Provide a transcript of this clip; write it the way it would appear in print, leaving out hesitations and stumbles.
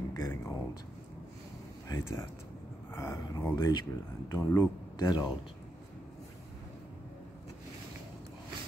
I'm getting old. I hate that. I have an old age, but I don't look that old.